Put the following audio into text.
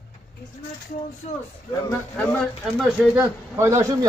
Hizmet sonsuz. Emme şeyden paylaşım.